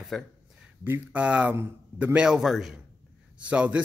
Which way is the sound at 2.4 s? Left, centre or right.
Centre.